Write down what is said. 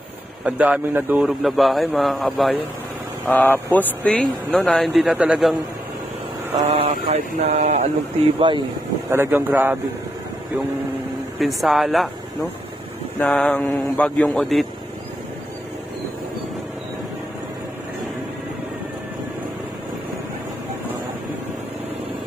Ang daming nadurog na bahay, mga kabayan. Poste, no, na hindi na talagang kahit na anong tibay, talagang grabe yung pinsala, no, ng bagyong Odette.